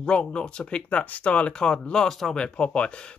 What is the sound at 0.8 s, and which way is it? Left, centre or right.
Speech, left.